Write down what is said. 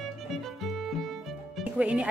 Kue ini.